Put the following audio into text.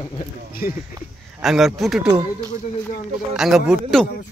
আঙ্গর পুটুটু, আঙ্গর বুট্টু।